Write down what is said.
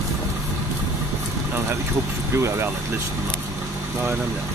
Eg havi ikki hugt so grúiliga væl eftir listunum, altso. Nei, nemliga.